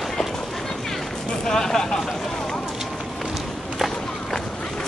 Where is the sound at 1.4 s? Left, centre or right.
Centre.